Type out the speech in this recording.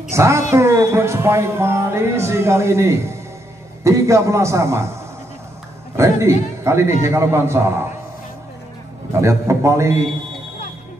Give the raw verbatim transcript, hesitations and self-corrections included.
Satu quick spike Malisi kali ini tiga belas sama. Randy kali ini yang melakukan salah. Kita lihat kembali.